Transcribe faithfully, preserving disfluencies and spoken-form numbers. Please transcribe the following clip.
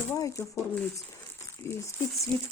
Оформлюють з підсвіткою.